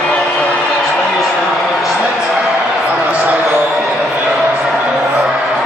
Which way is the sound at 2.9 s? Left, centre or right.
Right.